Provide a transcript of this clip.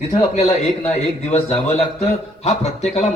तिथं आपल्याला एक ना एक दिवस जावं लागतं, हा प्रत्येकाला.